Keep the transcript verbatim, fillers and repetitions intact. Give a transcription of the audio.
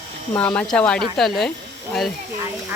मामाच्या वाडीत आलोय. अरे.